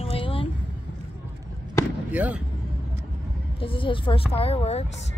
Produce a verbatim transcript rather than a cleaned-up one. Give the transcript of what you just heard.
Waylon? Yeah. This is his first fireworks.